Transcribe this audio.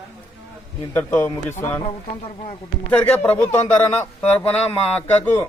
ఇంతటితో ముగిస్తున్నాను. సరిగ్గా ప్రభుత్వం తరఫున మా అక్కకు.